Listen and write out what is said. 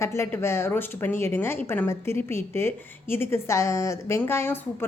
Cutlet roast பண்ணி எடுங்க. இப்போ நம்ம திருப்பிட்டு இதுக்கு வெங்காயம் சூப்பர்.